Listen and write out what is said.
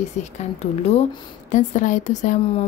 Sisihkan dulu. Dan setelah itu saya mau